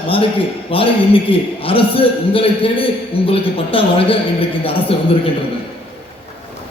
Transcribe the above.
மாறி இன்னைக்கு அரசு உங்களை தேடி உங்களுக்கு பட்டா வழங்க இன்றைக்கு இந்த அரசு வந்திருக்கின்றது.